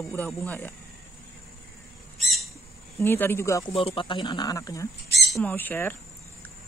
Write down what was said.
Udah bunga ya. Ini tadi juga aku baru patahin anak-anaknya. Aku mau share.